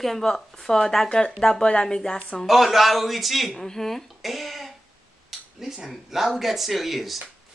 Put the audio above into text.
Looking for that girl, that boy that make that song. Oh, Laro Richie. Mm-hmm. Eh, listen, now we get serious.